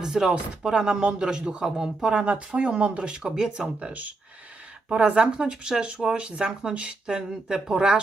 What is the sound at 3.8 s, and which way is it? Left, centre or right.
Speech, right.